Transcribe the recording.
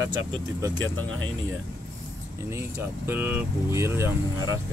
Cabut di bagian tengah ini ya. Ini kabel kuil yang mengarah ke